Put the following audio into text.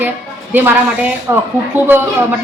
જે મારા માટે ખૂબ ખૂબ મતલબ.